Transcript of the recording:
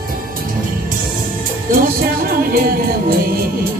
多少人为。